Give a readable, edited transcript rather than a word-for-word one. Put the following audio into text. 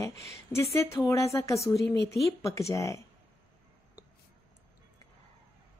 जिससे थोड़ा सा कसूरी मेथी पक जाए।